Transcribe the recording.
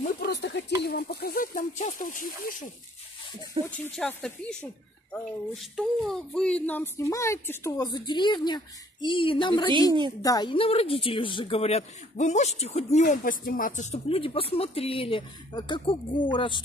Мы просто хотели вам показать, нам часто очень пишут, что вы нам снимаете, что у вас за деревня. И нам родители, да, и нам родители уже говорят, вы можете хоть днем посниматься, чтобы люди посмотрели, какой город.